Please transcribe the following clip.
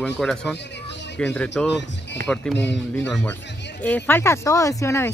Buen corazón, que entre todos compartimos un lindo almuerzo. Falta todo, decía una.